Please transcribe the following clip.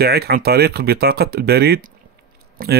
تاعك عن طريق بطاقة البريد.